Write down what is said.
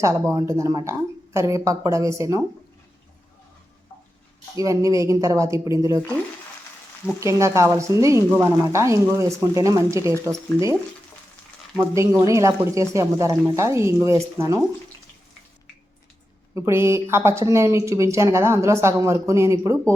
చాలా బాగుంటుంది అనమాట. కరివేపాకు కూడా వేసాను. ఇవన్నీ వేగిన తర్వాత ఇప్పుడు ఇందులోకి ముఖ్యంగా కావాల్సింది ఇంగువ అనమాట. ఇంగువ వేసుకుంటేనే మంచి టేస్ట్ వస్తుంది. ముద్ద ఇంగువని ఇలా పొడి చేసి అమ్ముతారనమాట. ఈ ఇంగువ వేస్తున్నాను. ఇప్పుడు ఆ పచ్చడి నేను మీకు చూపించాను కదా, అందులో సగం వరకు నేను ఇప్పుడు.